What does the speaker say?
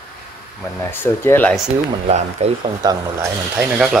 Mình sơ chế lại xíu, mình làm cái phân tầng lại mình thấy nó rất là.